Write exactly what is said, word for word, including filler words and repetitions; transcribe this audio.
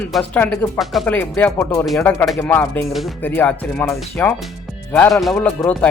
Bus ஸ்டாண்டுக்கு பக்கத்தில் எப்படியா போட்ட ஒரு இடம் கிடைக்குமா அப்படிங்கிறது பெரிய ஆச்சரியமான விஷயம். வேறு லெவலில் க்ரோத்.